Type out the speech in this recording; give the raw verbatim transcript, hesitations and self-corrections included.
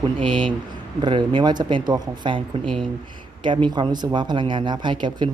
คุณเอง หรือไม่ว่าจะเป็นตัวของแฟนคุณเอง แกมีความรู้สึกว่าพลังงานหน้าไพ่แกขึ้น